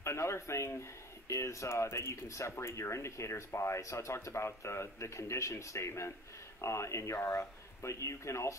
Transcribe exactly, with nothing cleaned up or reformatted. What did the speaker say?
Another thing is uh, that you can separate your indicators by, so I talked about the, the condition statement uh, in Yara, but you can also